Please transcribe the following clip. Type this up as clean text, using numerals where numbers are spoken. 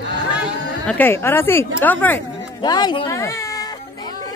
Okay, ahora sí, go for it. Guys.